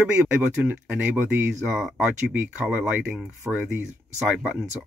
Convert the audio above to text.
You'll be able to enable these RGB color lighting for these side buttons.